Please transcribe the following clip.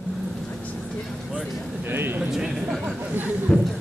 Hey.